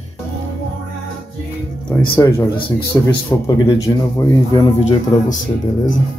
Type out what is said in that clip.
Então é isso aí, Jorge. Assim que o serviço for progredindo, eu vou enviando o vídeo aí pra você, beleza?